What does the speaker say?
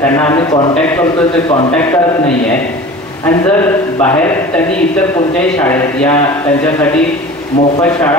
त्यांना आम्ही कॉन्टॅक्ट करतो, ते कॉन्टॅक्ट करत नाही आहे. आणि जर बाहेर त्यांनी इतर कोणत्याही शाळेत या त्यांच्यासाठी मोफत शाळा.